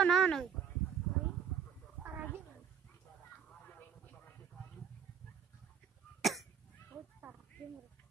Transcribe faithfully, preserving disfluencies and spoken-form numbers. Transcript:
Naon euy?